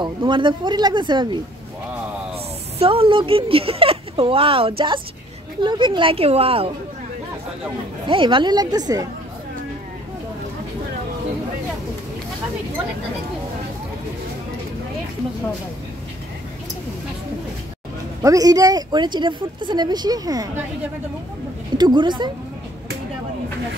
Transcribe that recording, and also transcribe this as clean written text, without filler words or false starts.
তোমার তো পরি লাগতেছে ভাবি। So looking wow, just looking like a wow. এই ভালোই লাগতেছে। ভাবি এটা ওটা এটা ফুটতেছে না বেশি? হ্যাঁ একটু ঘুরেছে।